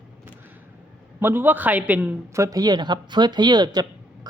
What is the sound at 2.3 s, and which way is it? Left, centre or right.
Speech, right.